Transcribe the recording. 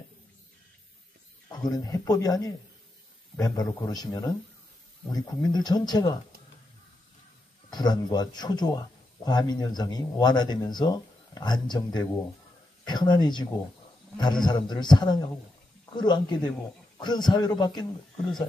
그거는 해법이 아니에요. 맨발로 걸으시면은 우리 국민들 전체가 불안과 초조와 과민 현상이 완화되면서 안정되고 편안해지고 다른 사람들을 사랑하고 끌어안게 되고 그런 사회로 바뀌는 거예요. 그런 사회.